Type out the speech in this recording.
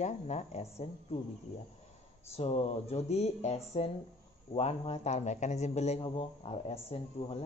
না SN2 বিক্ৰিয়া? চ' যদি SN1 হয়, তাৰ মেকানিজিম বেলেগ হ'ব আৰু SN2 হ'লে।